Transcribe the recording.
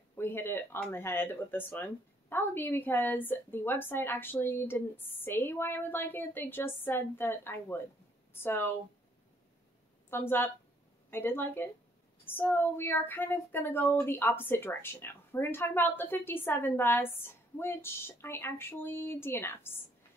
We hit it on the head with this one. That would be because the website actually didn't say why I would like it, they just said that I would. So, thumbs up, I did like it. So we are kind of gonna go the opposite direction now. We're gonna talk about the 57 bus, which I actually DNFs.